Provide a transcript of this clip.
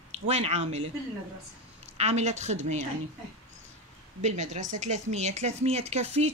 وين عاملة؟ بالمدرسة. عاملة خدمة يعني. بالمدرسة 300، 300 تكفيك؟